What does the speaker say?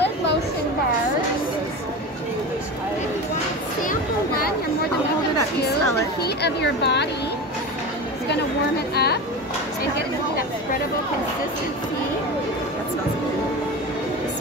Lotion bars. If you want to sample one, you're more than welcome to. The heat of your body is going to warm it up and get it to be that spreadable consistency. That smells good.